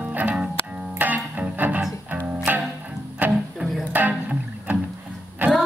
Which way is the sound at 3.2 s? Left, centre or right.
Right.